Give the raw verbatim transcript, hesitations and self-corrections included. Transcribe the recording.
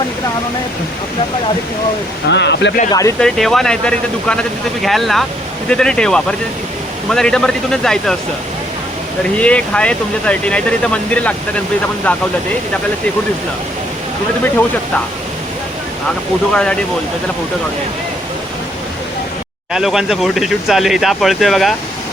इकडे आणू नये, आपल्या आपल्या गाडीत ठेवावे. हां, आपल्या आपल्या गाडीत तरी ठेवा, नाहीतर इथे दुकानात तिथे तुम्ही घ्याल ना, तिथे तरी ठेवा. परत तिथे- तुम्हाला रिटर्न परत तिथूनच जायचं असतं. तर ही एक आहे तुमच्यासाठी. नाहीतर इथं मंदिर लागतं गणपतीचं, आपण दाखवलं ते, तिथे आपल्याला शेकूट दिसलं, तिथे तुम्ही ठेवू शकता. हा का फोटो काढायसाठी बोलतोय, त्याला फोटो काढूया. त्या लोकांचं फोटोशूट चालू आहे. इथं हा पळतोय बघा.